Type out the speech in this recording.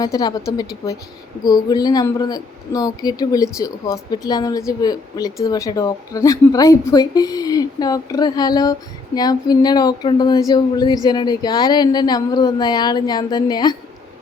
സമയത്തൊരു അബദ്ധം പറ്റിപ്പോയി. ഗൂഗിളിൽ നമ്പർ നോക്കിയിട്ട് വിളിച്ചു, ഹോസ്പിറ്റലാന്ന് വിളിച്ചത്. പക്ഷേ ഡോക്ടറുടെ നമ്പറായിപ്പോയി. ഡോക്ടർ ഹലോ, ഞാൻ പിന്നെ ഡോക്ടറുണ്ടോയെന്ന് ചോദിച്ചപ്പോൾ പുള്ളി തിരിച്ചെന്നോട് ചോദിക്കും, ആരാ എന്റെ നമ്പർ തന്നത്? അയാൾ ഞാൻ തന്നെയാണ്.